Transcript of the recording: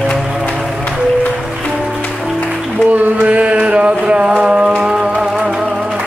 Volver atrás.